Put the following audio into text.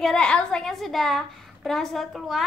Gara Elsanya sudah berhasil keluar.